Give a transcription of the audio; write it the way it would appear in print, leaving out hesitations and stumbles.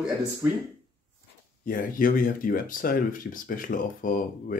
At the screen. Yeah, here we have the website with the special offer.